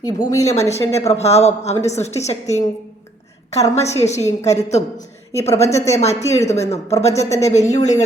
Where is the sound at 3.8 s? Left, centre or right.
Left.